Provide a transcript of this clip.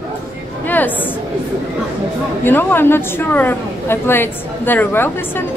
Yes. You know, I'm not sure I played very well this.